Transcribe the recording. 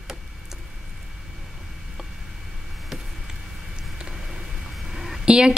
Y aquí